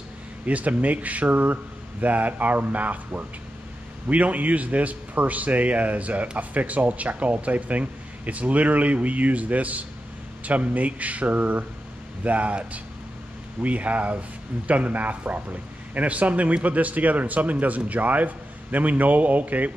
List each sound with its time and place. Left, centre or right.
0.5 s speech: right